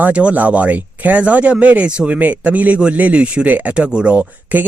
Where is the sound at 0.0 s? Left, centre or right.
Centre.